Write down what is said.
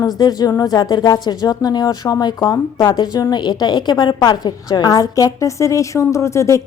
মানুষদের জন্য যাদের গাছের যত্ন নেওয়ার সময় কম, তাদের জন্য এটা একেবারে পারফেক্ট চয়েস। আর ক্যাকটাসের এই সৌন্দর্য দেখতে